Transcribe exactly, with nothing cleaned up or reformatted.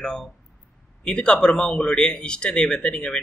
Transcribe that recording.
இதுக்கப்புறமா உங்களுடைய இஷ்ட தெய்வத்தை நீங்க.